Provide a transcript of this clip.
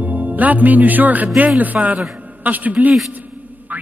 Laat me in uw zorgen delen, vader, alstublieft.